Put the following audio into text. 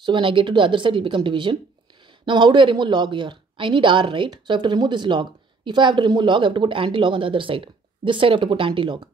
So when I get to the other side, it will become division. Now how do I remove log here? I need r, right? So I have to remove this log. If I have to remove log, I have to put anti-log on the other side. This side I have to put anti-log.